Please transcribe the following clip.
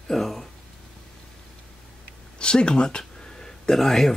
Siglent that I have